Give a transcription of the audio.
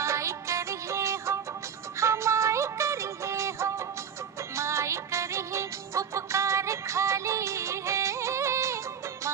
माई करिहे हो, हमाई करिहे हो, माई करिहे उपकार खाली है।